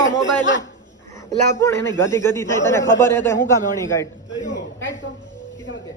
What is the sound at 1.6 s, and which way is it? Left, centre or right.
A man's voice, centre.